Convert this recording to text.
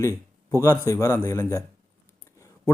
புகார் செய்வார் அந்த இளைஞர்.